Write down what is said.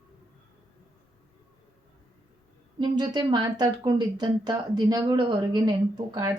ನಿಮ್ಮ ಜೊತೆ ಮಾತಾಡ್ಕೊಂಡಿದ್ದಂಥ ದಿನಗಳು ಅವರಿಗೆ ನೆನಪು.